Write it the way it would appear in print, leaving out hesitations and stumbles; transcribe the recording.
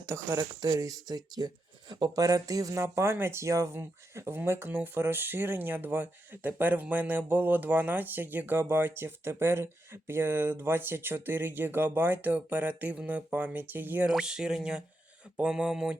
Та характеристики. Оперативна пам'ять, я вмикнув розширення 2, тепер в мене було 12 ГБ, тепер 24 ГБ оперативної пам'яті. Є розширення, по-моєму.